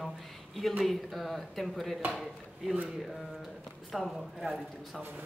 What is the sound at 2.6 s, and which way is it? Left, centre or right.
Speech, centre.